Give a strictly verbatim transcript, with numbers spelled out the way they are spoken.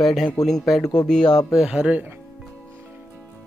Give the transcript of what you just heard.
Pad हैं, cooling pad को भी आप हर।